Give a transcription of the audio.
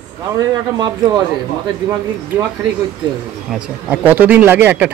কারণ এর একটা মাপজোক আছে, মাথায় দিমাগ খাটিয়ে করতে হবে। আচ্ছা, আর কতদিন লাগে একটা?